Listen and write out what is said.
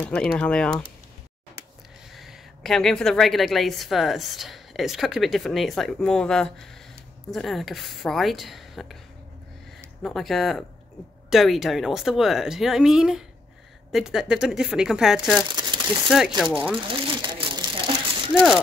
I'll let you know how they are. Okay, I'm going for the regular glaze first. It's cooked a bit differently. It's like more of a, I don't know, like a fried, like not like a doughy donut. What's the word? You know what I mean? They've done it differently compared to the circular one. I don't think anyone cares. Look.